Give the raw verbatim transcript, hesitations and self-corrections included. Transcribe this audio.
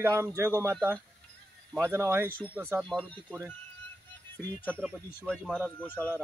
राम, जय गोमाता. माझं नाव आहे शिवप्रसाद मारुती कोरे, श्री छत्रपती शिवाजी महाराज गोशाळा.